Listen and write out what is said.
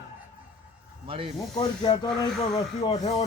હું કોઈ કહેતો નહીં, પણ વસ્તી ઓઠે.